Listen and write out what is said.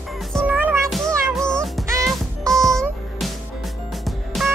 ชิมอนวชิรวิทย์ as เป็น